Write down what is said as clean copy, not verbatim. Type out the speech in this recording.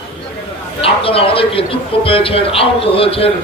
আপনারা অনেকে দুঃখ পেয়েছেন, আহত হয়েছেন।